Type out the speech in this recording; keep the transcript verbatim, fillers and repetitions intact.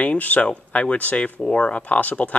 So I would say for a possible time.